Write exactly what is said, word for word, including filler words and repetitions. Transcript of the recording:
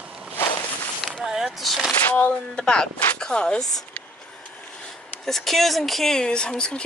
Right, I had to show you all in the bag because there's queues and queues. I'm just gonna